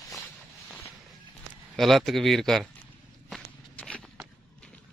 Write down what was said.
اللہ تکبیر کر۔